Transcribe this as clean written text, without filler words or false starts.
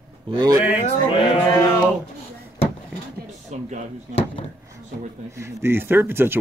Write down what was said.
Thanks, Will. Some guy who's not here, so we're thanking him. The third potential.